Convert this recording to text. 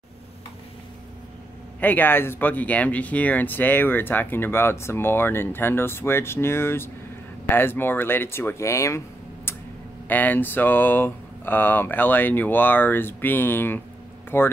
Hey guys, it's Bucky Gamgee here, and today we're talking about some more Nintendo Switch news, as more related to a game. And so, LA Noire is being ported.